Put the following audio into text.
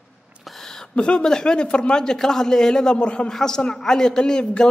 Muxuu Madaxweyne Farmaajo kala hadlay ehelada marxuum Xasan Cali Khaliif?